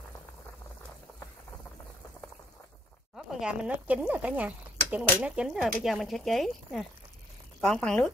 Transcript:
Đó, con gà mình nó chín rồi cả nhà, chuẩn bị nó chín rồi, bây giờ mình sẽ chế nè. Còn phần nước.